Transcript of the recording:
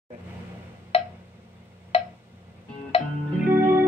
(no speech)